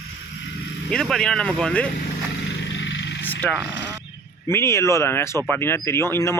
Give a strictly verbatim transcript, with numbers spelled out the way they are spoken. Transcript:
இது பார்த்தீங்கன்னா நமக்கு வந்து ஸ்டா மினி எல்லோ தாங்க. ஸோ பார்த்தீங்கன்னா தெரியும் இந்த.